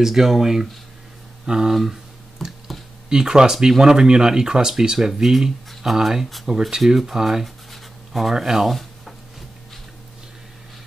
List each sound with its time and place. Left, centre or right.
0.0 s speech: centre
1.7 s a sound: centre
3.1 s speech: centre
6.5 s speech: right
7.0 s speech: centre
7.4 s writing: centre